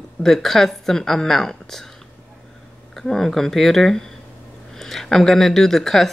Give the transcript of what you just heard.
The custom amount. Come on, computer. I'm going to do the custom.